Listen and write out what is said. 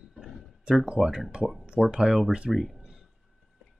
Third quadrant, 4 pi over 3.